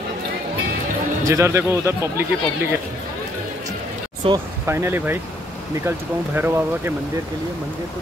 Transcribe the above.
जिधर देखो उधर पब्लिक ही पब्लिक है। सो फाइनली भाई निकल चुका हूँ भैरव बाबा के मंदिर के लिए। मंदिर।